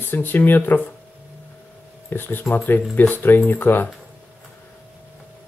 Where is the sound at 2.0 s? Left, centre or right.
Left.